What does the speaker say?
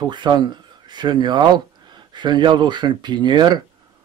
Тухсан Ҫӗньял, Ҫӗньял тухсан Пинер.